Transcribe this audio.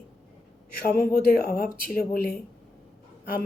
সমবোধের অভাব ছিল বলে।